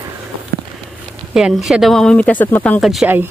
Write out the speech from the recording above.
Yan, siya daw mamimitas at matangkad siya ay.